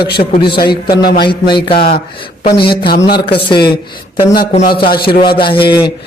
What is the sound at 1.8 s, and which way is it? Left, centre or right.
A man's voice, left.